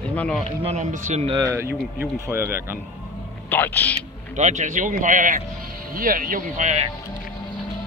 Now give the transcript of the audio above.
Ich mach noch ein bisschen Jugendfeuerwerk an. Deutsch! Deutsches Jugendfeuerwerk! Hier, Jugendfeuerwerk!